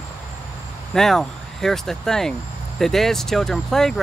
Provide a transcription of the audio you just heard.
Now, here's the thing. The Dead Children Playground.